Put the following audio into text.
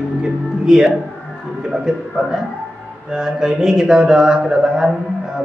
Bukit Tinggi ya, di Bukit Lapit tepatnya. Dan kali ini kita udah kedatangan.